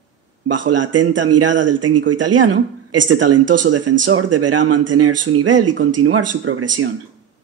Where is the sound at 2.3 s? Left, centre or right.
Right.